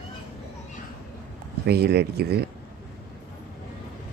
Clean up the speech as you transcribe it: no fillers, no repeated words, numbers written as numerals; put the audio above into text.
வெயில் அடிக்குது.